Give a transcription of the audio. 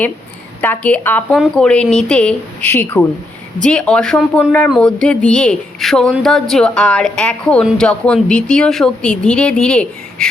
তাকে আপন করে নিতে শিখুন, যে অসম্পূর্ণতার মধ্যে দিয়ে সৌন্দর্য। আর এখন যখন দ্বিতীয় শক্তি ধীরে ধীরে।